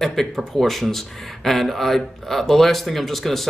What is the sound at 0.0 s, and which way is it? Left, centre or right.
Speech, centre.